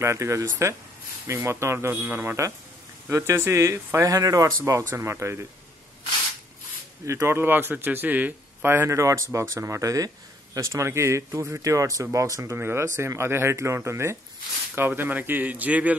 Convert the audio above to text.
క్లారిటీగా చూస్తే మీకు మొత్తం అర్థమవుతుంది అనమాట. ఇది వచ్చేసి 500 వాట్స్ బాక్స్ అనమాట. ఇది ఈ టోటల్ బాక్స్ వచ్చేసి 500 వాట్స్ బాక్స్ అనమాట. ఇది జస్ట్ మనకి 250 వాట్స్ బాక్స్ ఉంటుంది కదా, సేమ్ అదే హైట్లో ఉంటుంది. కాకపోతే మనకి JBL.